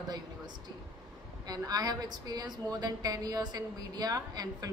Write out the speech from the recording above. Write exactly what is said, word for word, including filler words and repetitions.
University. And I have experienced more than ten years in media and film.